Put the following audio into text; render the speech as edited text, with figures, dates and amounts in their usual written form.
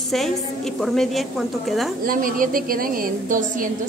6 y por media, ¿cuánto queda? La media te quedan en 200.